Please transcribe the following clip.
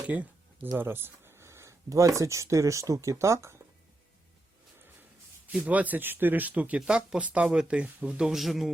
Зараз. 24 штуки так. І 24 штуки так поставити в довжину.